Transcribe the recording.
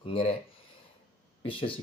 ഇങ്ങനെ വിശ്വസിക്കും.